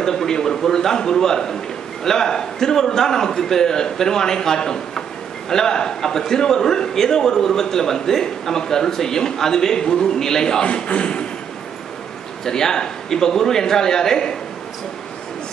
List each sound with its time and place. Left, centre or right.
0.0 s a man's voice: centre
10.6 s a man's voice: left
12.4 s a man's voice: centre